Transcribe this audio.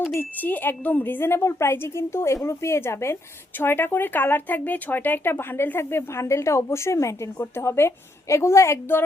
দিচ্ছি একদম রিজনেবল প্রাইজে কিন্তু এগুলো পেয়ে যাবেন। 6টা করে কালার থাকবে, 6টা একটা বান্ডেল থাকবে, বান্ডেলটা অবশ্যই মেনটেন করতে হবে। এগুলো একদম।